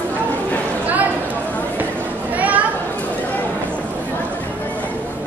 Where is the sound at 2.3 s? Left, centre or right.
Centre.